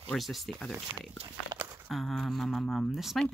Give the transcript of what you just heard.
Or is this the other type? This might